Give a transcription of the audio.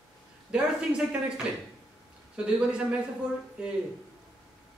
There are things I can explain. So this one is a metaphor.